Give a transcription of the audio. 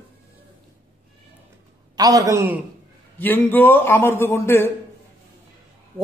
அவர்கள் எங்கோ அமர்ந்து கொண்டு.